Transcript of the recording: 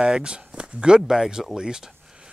Bags, good bags at least.